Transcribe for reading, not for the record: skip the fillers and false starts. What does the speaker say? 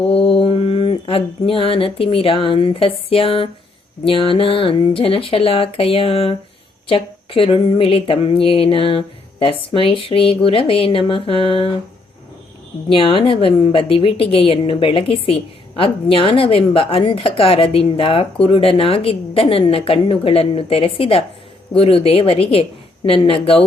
ಓಂ ಅಜ್ಞಾನತಿಮಿರಾಂಧಸ್ಯ ಜ್ಞಾನಾಂಜನಶಲಾಕಯ ಚಕ್ಷುರುನ್ಮಿಳಿತಂ ಯೇನ ತಸ್ಮೈ ಶ್ರೀ ಗುರವೇ ನಮಃ. ಜ್ಞಾನವೆಂಬ ದಿವಿಟಿಗೆಯನ್ನು ಬೆಳಗಿಸಿ ಅಜ್ಞಾನವೆಂಬ ಅಂಧಕಾರದಿಂದ ಕುರುಡನಾಗಿದ್ದ ನನ್ನ ಕಣ್ಣುಗಳನ್ನು ತೆರೆಸಿದ ಗುರುದೇವರಿಗೆ ನನ್ನ.